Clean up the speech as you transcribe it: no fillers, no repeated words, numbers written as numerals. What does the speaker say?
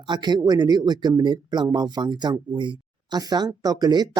A kheng 3 nari 30 minute plang mau wang chang ui. Asang tok le